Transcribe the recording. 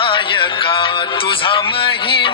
तुझा महिमा.